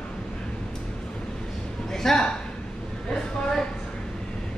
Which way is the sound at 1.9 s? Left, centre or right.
Centre.